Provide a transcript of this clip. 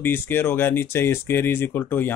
B square हो गया, नीचे a square is equal to.